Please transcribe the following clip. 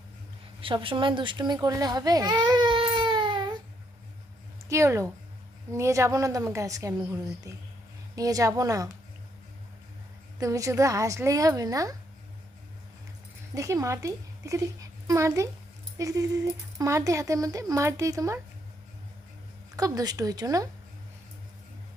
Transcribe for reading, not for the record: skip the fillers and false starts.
সবসময় দুষ্টুমি করলে হবে? কি হলো? নিয়ে যাব না তোমাকে আজকে আমি ঘুরে দিতে, নিয়ে যাব না। তুমি শুধু হাসলেই হবে না? দেখি মার দিই, দেখি দেখি মার দিই, দেখি দেখি দেখি মার দিই, হাতের মধ্যে মার দিই। তোমার খুব দুষ্টু হয়েছো না?